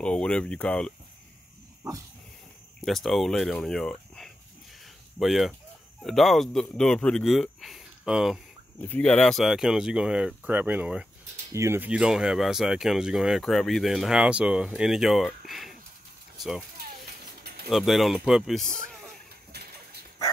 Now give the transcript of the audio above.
Or whatever you call it. That's the old lady on the yard. But yeah, the dog's doing pretty good. If you got outside kennels, you're going to have crap anyway. Even if you don't have outside kennels, you're going to have crap either in the house or in the yard. So, update on the puppies.